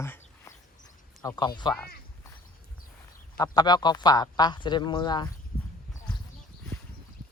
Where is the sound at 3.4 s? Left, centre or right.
Centre.